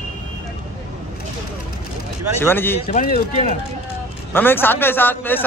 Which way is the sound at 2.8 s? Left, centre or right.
Left.